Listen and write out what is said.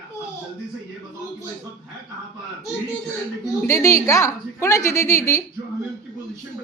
दीदी का? कुणाची दीदी ती?